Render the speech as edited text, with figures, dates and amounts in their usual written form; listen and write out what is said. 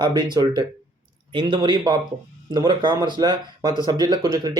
அப்படின்னு சொல்லிட்டு. இந்த முறையும் பார்ப்போம். இந்த முறை காமர்ஸில் மற்ற சப்ஜெக்டில் கொஞ்சம்.